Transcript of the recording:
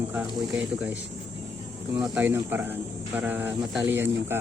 Kahoy. Kaya ito guys, gumawa tayo ng paraan para matalian yung kahoy.